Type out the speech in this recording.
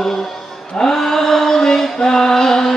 Aumentai.